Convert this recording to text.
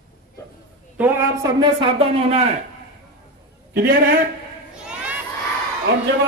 तो आप सबने सावधान होना है। क्लियर है? और जब